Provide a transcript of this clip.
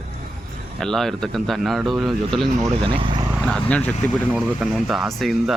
ಎಲ್ಲ ಇರ್ತಕ್ಕಂಥ 12 ಜ್ಯೋತಿರ್ಲಿಂಗ ನೋಡಿದ್ದೇನೆ. ಇನ್ನು 18 ಶಕ್ತಿಪೀಠ ನೋಡಬೇಕನ್ನುವಂಥ ಆಸೆಯಿಂದ.